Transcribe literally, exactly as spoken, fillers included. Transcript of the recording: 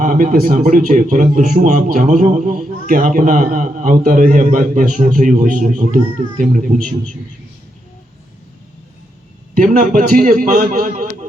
અમે તે સાંભળ્યું છે, પરંતુ શું આપ જાણો છો કે આપના આવતા રહ્યા બાદ ત્યાં શું થયું હશે હતું? તેમણે પૂછ્યું. તેમના પછી જે પાંચ.